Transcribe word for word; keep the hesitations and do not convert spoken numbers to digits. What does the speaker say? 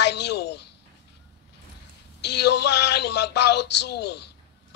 Ni o. Iyo ma ni magba otu.